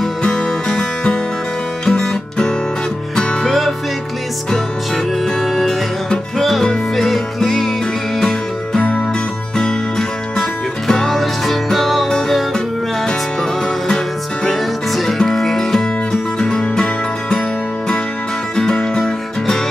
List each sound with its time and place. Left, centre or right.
0.0 s music: centre
3.4 s music: centre
14.9 s music: centre
18.6 s music: centre